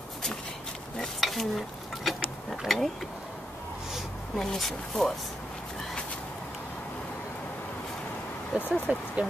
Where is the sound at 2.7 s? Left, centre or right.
Centre.